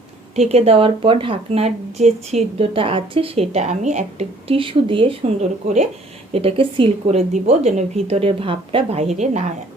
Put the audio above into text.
ঢেকে দেওয়ার পর ঢাকনার যে ছিদ্রটা আছে সেটা আমি একটা টিস্যু দিয়ে সুন্দর করে এটাকে সিল করে দিব, যেন ভিতরের ভাবটা বাইরে না।